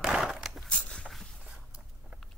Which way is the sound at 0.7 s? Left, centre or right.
Left.